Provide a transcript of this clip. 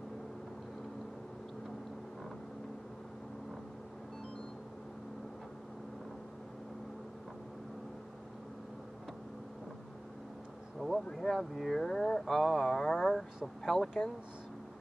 So what we have here are some pelicans.